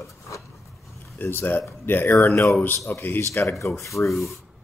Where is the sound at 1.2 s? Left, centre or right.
Left.